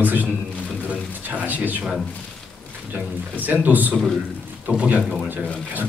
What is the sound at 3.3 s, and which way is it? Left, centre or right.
Speech, right.